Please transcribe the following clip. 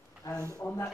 And on that